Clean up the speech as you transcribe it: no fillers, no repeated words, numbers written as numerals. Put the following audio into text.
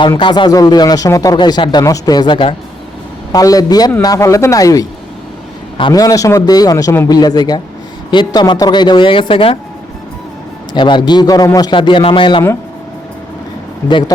কারণ কাঁচা জল দিয়ে অনেক সময় তরকারি স্বাদটা নষ্ট হয়ে যায়। পারলে দিয়েন, না পারলে তো নাই। ওই আমি অনেক সময় দিই, অনেক সময় বুল্লা জায়গা। এই তো আমার তরকারিটা হয়ে গেছে গা। এবার ঘি গরম মশলা দিয়ে নামাইলাম। দেখ।